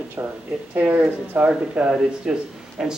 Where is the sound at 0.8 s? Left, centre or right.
Right.